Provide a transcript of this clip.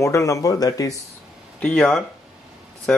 Model number, that is TR7.